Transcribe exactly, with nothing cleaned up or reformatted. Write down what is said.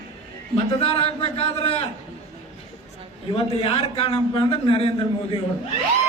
ಮತದಾರ ಆಗ್ಬೇಕಾದ್ರ ಇವತ್ತು ಯಾರ ಕಾರಣಪ್ಪ ಅಂದ್ರೆ ನರೇಂದ್ರ ಮೋದಿ ಅವರು.